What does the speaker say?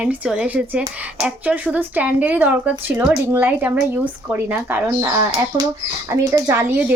চলে এসেছে। অ্যাকচুয়াল শুধু স্ট্যান্ডেরই দরকার ছিল, রিং লাইট আমরা ইউজ করি না, কারণ এখনও আমি এটা জ্বালিয়ে।